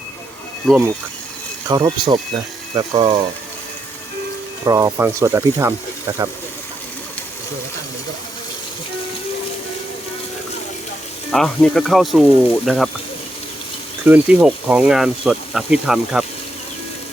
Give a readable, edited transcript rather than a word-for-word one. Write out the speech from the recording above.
ร่วม เคารพศพนะแล้วก็ รอฟังสวดอภิธรรมนะครับ เอานี่ก็เข้าสู่นะครับ คืนที่ 6 ของงานสวดอภิธรรมครับ